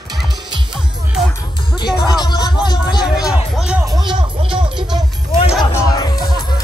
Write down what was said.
Chuyển bóng trong lên, quăng vô, quăng vô, quăng vô, quăng vô, quăng vô, tiếp tục.